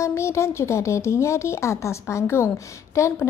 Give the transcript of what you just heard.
Mami dan juga dedinya di atas panggung. Dan